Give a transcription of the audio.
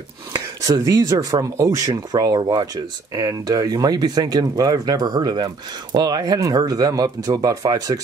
So these are from Oceancrawler watches, and you might be thinking, well, I've never heard of them. Well, I hadn't heard of them up until about 5-6